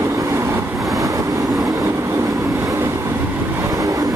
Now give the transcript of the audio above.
(no speech)